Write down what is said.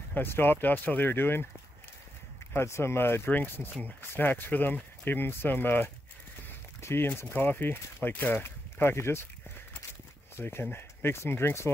I stopped, asked how they were doing, had some drinks and some snacks for them, gave them some tea and some coffee, like packages, so they can make some drinks.